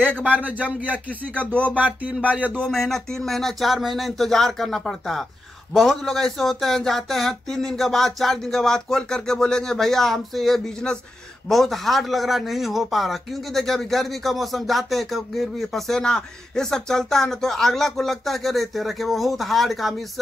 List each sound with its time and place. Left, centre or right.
0.4 s speech: centre
1.3 s speech: centre
2.7 s a man's voice: centre